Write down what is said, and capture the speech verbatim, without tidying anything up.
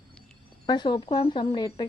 ประสบความสำเร็จไป